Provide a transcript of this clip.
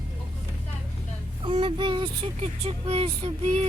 Ama birisi küçük, birisi büyük.